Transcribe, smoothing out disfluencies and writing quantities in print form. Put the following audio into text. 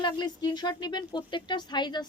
লাগলে স্ক্রিনশট নেবেন। প্রত্যেকটার সাইজ আছে।